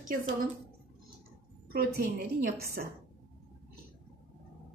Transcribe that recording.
Yazalım. Proteinlerin yapısı.